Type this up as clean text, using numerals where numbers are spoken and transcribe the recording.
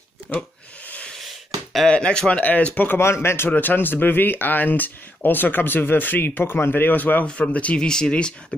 Oh. Next one is Pokemon Mentor Returns, the movie, and also comes with a free Pokemon video as well from the TV series. The